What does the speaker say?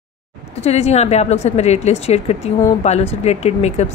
तो चलिए जी, यहाँ पे आप लोग साथ मैं rate list share करती हूँ बालों से रिलेटेड, मेकअप।